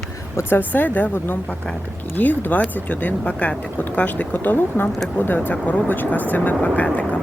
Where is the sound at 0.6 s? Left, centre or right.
Left.